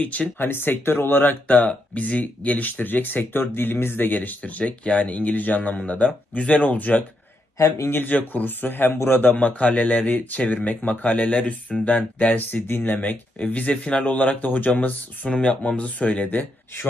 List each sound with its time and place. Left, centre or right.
0.0 s speech: left
0.5 s speech: left
7.5 s a man's voice: left
7.9 s speech: left
9.3 s speech: left
15.3 s speech: centre